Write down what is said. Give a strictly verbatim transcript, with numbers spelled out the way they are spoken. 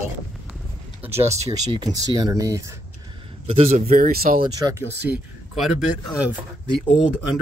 Adjust here so you can see underneath. But this is a very solid truck. You'll see quite a bit of the old under.